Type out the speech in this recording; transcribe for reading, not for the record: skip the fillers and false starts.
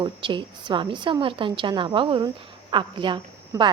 चे स्वामी समर्थांच्या नावावरून आपल्या.